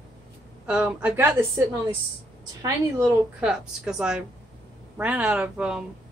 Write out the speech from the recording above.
I've got this sitting on these tiny little cups because I ran out of